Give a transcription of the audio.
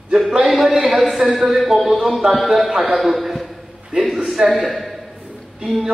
যে primary health সেন্টারে কতজন ডাক্তার থাকা দরকার, there is a standard. তিনজন।